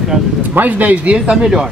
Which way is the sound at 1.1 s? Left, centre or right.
Centre.